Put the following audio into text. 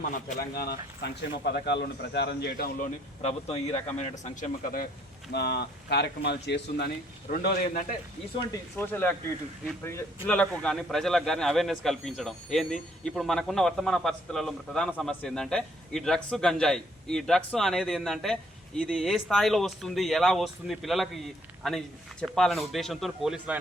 మన తెలంగాణ సంక్షేమ పథకాలను ప్రచారం చేయడంలోని ప్రభుత్వం ఈ రకమైన సంక్షేమ కార్యక్రమాలు చేస్తుందని. రెండోది ఏంటంటే ఇటువంటి సోషల్ యాక్టివిటీ పిల్లలకు కానీ ప్రజలకు కానీ అవేర్నెస్ కల్పించడం. ఏంది ఇప్పుడు మనకున్న వర్తమాన పరిస్థితులలో ప్రధాన సమస్య ఏంటంటే ఈ డ్రగ్స్, గంజాయి. ఈ డ్రగ్స్ అనేది ఏంటంటే ఇది ఏ స్థాయిలో వస్తుంది, ఎలా వస్తుంది పిల్లలకి అని చెప్పాలనే ఉద్దేశంతో పోలీసులు.